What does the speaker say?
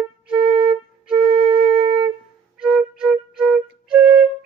(no speech)